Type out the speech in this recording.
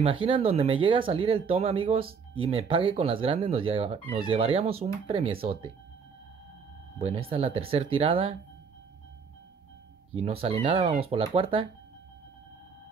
¿Imaginan donde me llega a salir el Tom, amigos, y me pague con las grandes? Nos llevaríamos un premiesote. Bueno, esta es la tercera tirada. Y no sale nada, vamos por la cuarta.